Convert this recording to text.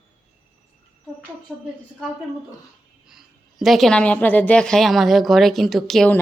টক টক শব্দ হইতেছে কালকের মতো। দেখেন, আমি আপনাদের দেখাই, আমাদের ঘরে কিন্তু কেউ।